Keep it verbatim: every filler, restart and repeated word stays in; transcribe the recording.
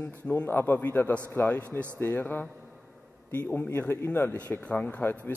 Nun aber wieder das Gleichnis derer, die um ihre innerliche Krankheit wissen.